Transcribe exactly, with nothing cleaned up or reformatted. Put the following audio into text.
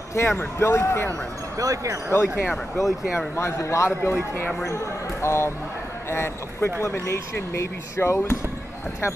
Cameron, Billy Cameron. Billy Cameron. Billy Cameron. Billy Cameron. Reminds me a lot of Billy Cameron. Um, and a quick elimination maybe shows a tempo.